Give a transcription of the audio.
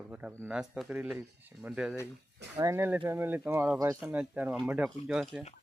ફટાફટ નાસ્તો કરી લઈ, પછી મઢે જઈ. ફાઇનલી ફેમિલી, તમારો ભાઈ છે ને અત્યારમાં મઢે પૂજ્યો છે.